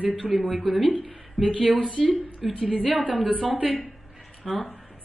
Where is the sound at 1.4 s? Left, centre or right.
Right.